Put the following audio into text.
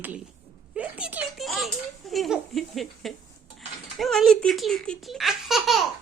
તિતલી તિતલી, એ વાલી તિતલી તિતલી.